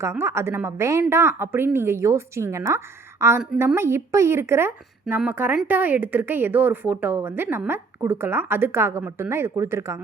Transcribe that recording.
அது நம்ம வேண்டாம் அப்படின்னு நீங்கள் யோசிச்சிங்கன்னா நம்ம இப்போ இருக்கிற நம்ம கரண்ட்டாக எடுத்திருக்க ஏதோ ஒரு ஃபோட்டோவை வந்து நம்ம கொடுக்கலாம். அதுக்காக மட்டும்தான் இது கொடுத்துருக்காங்க.